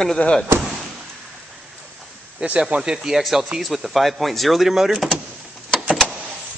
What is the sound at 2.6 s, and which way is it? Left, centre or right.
A man's voice, centre.